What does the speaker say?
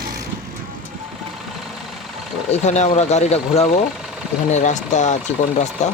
তো এখানে আমরা গাড়িটা ঘোরাবো। এখানে রাস্তা চিকন রাস্তা।